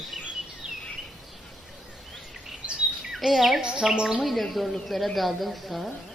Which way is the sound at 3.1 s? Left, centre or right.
Centre.